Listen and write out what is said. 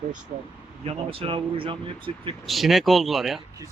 5 var. Yana mesela vuracağım hepsi tek Sinek oldular ya.